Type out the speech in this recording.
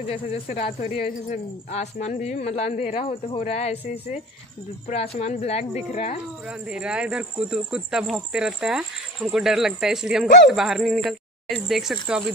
जैसे जैसे रात हो रही है वैसे वैसे आसमान भी मतलब अंधेरा हो रहा है, ऐसे ऐसे पूरा आसमान ब्लैक दिख रहा है, पूरा अंधेरा है। इधर कुत्ता भौंकते रहता है, हमको डर लगता है, इसलिए हम घर से बाहर नहीं निकलते। देख सकते हो आप।